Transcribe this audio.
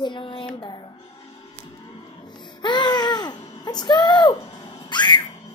In a Lambo. Ah! Let's go!